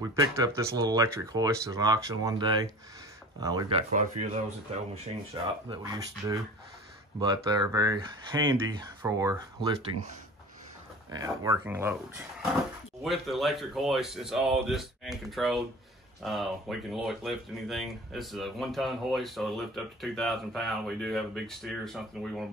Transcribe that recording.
We picked up this little electric hoist at an auction one day. We've got quite a few of those at the old machine shop that we used to do, but they're very handy for lifting and working loads. With the electric hoist, it's all just hand controlled. We can lift anything. This is a 1-ton hoist, so it'll lift up to 2,000 pounds. We do have a big steer or something we want to